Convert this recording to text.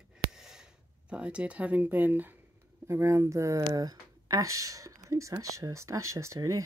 That I did, having been around the I think it's Ashurst area, near